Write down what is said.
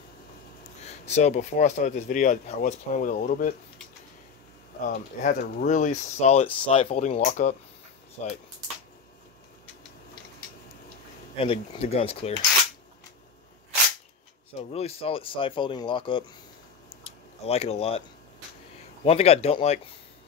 So before I started this video, I was playing with it a little bit. It has a really solid side folding lockup. It's like, and the gun's clear. So really solid side folding lockup. I like it a lot. One thing I don't like